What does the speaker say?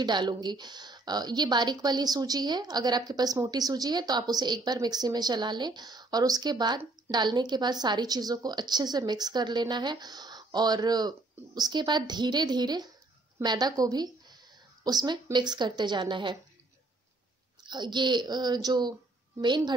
डालूंगी। ये बारीक वाली सूजी है, अगर आपके पास मोटी सूजी है तो आप उसे एक बार मिक्सी में चला लें और उसके बाद डालने के बाद सारी चीज़ों को अच्छे से मिक्स कर लेना है। और उसके बाद धीरे धीरे मैदा को भी उसमें मिक्स करते जाना है। ये जो मेन।